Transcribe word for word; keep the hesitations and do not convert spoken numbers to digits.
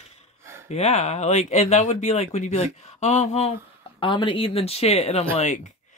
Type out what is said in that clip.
Yeah, like, and that would be like when you'd be like, oh, I'm home, I'm gonna eat and then shit. And I'm like,